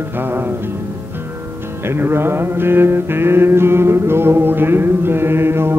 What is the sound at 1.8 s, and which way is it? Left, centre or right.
Music, right.